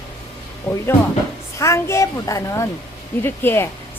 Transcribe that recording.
오히려 상계보다는 이렇게.